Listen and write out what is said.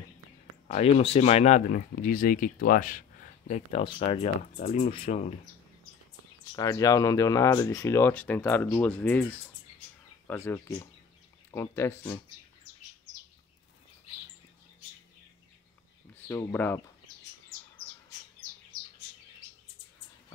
Aí eu não sei mais nada, né? Diz aí o que que tu acha. Onde é que tá os cardeal? Tá ali no chão ali. Cardeal não deu nada de filhote, tentaram duas vezes. Fazer o quê? Acontece, né? Seu brabo.